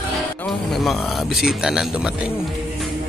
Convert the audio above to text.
Oh, may mga bisita na dumating.